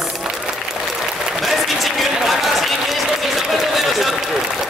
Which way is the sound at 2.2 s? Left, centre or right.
Centre.